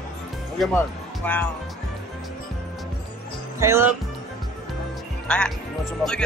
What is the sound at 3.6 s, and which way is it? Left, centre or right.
Speech, centre.